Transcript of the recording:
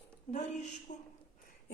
Доріжку.